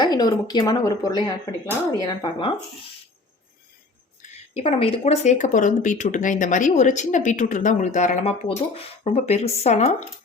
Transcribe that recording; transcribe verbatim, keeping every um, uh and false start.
இன்னொரு முக்கியமான ஒரு பொருளையும் ஆட் பண்ணிக்கலாம். அது என்னென்னு பார்க்கலாம். இப்போ நம்ம இது கூட சேர்க்க போகிறது வந்து பீட்ரூட்டுங்க. இந்த மாதிரி ஒரு சின்ன பீட்ரூட் இருந்தால் உங்களுக்கு தாராளமாக போதும். ரொம்ப பெருசாலாம்.